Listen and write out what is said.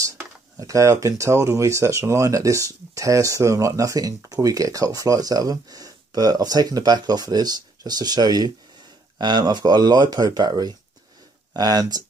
Okay, I've been told and researched online that this tears through them like nothing and probably get a couple of flights out of them. But I've taken the back off of this just to show you. I've got a LiPo battery, and